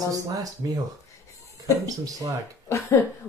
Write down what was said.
It's his last meal. Cut him some slack.